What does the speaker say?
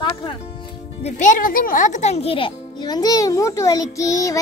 பார்க்கலாம். இது பேர் வந்து முடக்கத்தாங்கீரை. இது வந்து மூட்டு வலிக்கு,